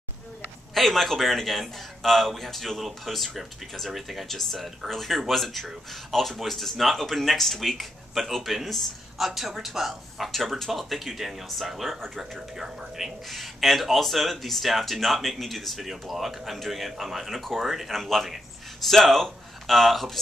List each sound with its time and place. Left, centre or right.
0.7 s speech: centre
4.3 s speech: centre
11.7 s speech: centre
13.4 s speech: centre
15.8 s speech: centre
17.9 s speech: centre